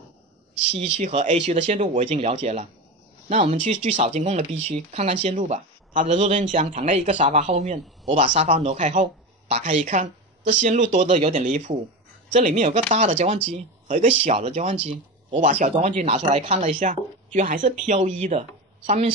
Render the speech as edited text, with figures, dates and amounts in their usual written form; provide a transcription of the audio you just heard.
C 区和 A 区的线路我已经了解了，那我们去最少监控的 B 区看看线路吧。它的弱电箱藏在一个沙发后面，我把沙发挪开后，打开一看，这线路多得有点离谱。这里面有个大的交换机和一个小的交换机。我把小交换机拿出来看了一下，居然还是漂移的，上面。